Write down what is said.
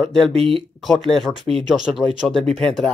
They'll be cut later to be adjusted right, so they'll be painted